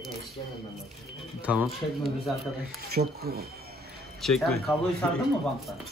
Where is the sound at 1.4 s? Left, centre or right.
Centre.